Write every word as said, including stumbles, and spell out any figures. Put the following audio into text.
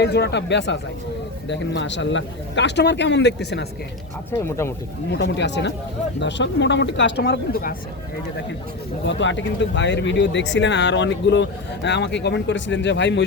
এই জোড়াটা বেচা যায়। দেখেন মাশাল্লাহ, কাস্টমার কেমন দেখতেছেন আজকে? আছে মোটামুটি। মোটামুটি আছে না দর্শক, মোটামুটি কাস্টমার কিন্তু আছে। এই যে দেখেন, গত আটে কিন্তু ভাইয়ের ভিডিও দেখছিলেন আর অনেকগুলো আহ, আমাকে কমেন্ট করেছিলেন যে ভাই।